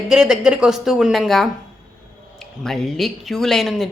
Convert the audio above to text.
దగ్గరికి వస్తూ ఉండంగా మళ్ళీ క్యూ లైన్ ఉంది.